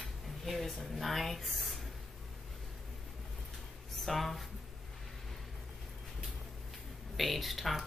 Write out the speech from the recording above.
And here is a nice soft beige top.